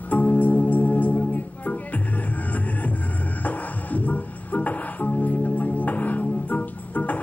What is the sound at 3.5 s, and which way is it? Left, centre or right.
Music, left.